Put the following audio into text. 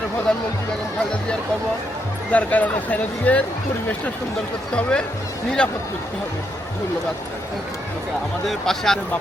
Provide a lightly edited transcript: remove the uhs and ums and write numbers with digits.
প্রধানমন্ত্রী বেগম খালেদা জিয়ার কবর, যার কারণে চারিদিকের পরিবেশটা সুন্দর করতে হবে, নিরাপদ করতে হবে। ধন্যবাদ। আমাদের পাশে।